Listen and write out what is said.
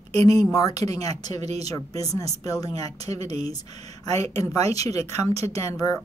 any marketing activities or business building activities, I invite you to come to Denver.